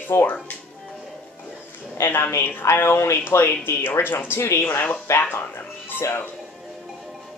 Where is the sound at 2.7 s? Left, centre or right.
Left.